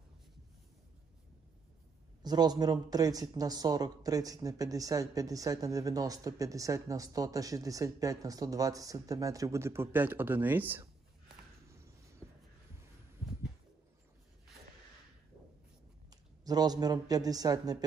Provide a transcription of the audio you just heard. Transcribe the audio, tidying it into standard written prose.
З розміром 30 на 40, 30 на 50, 50 на 90, 50 на 100 та 65 на 120 см буде по 5 одиниць. З розміром 50 на